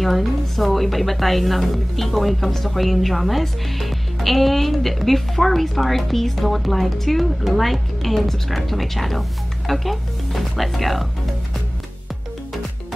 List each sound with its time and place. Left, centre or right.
0.0 s speech: centre